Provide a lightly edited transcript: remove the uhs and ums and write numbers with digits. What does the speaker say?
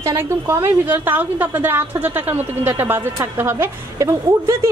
চান একদম কমের ভিতরে, তাও কিন্তু আপনাদের 8,000 টাকার মতো কিন্তু একটা বাজেট থাকতে হবে এবং ঊর্ধ্বে।